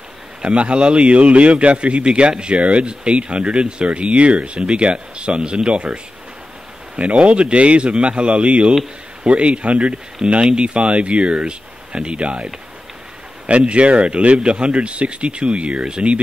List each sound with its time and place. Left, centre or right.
0.4 s a man's voice: right
7.0 s a man's voice: right
13.5 s speech: right